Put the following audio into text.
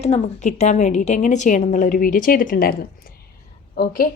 നമുക്ക് കിട്ടാൻ വേണ്ടിയിട്ട് എങ്ങനെ ചെയ്യണം എന്നുള്ളൊരു വീഡിയോ ചെയ്തിട്ടുണ്ടായിരുന്നു. ഓക്കെ.